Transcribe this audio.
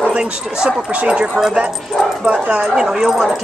Things, simple procedure for a vet, but you know, you'll want to